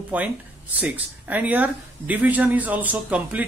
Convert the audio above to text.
2.6, and here division is also complete.